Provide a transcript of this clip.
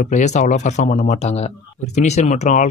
Players அவ்வளோ perform பண்ண மாட்டாங்க. ஒரு ஃபினிஷர் மற்றும் ஆல்.